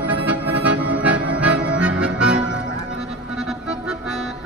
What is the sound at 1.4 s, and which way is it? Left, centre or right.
Accordion, centre.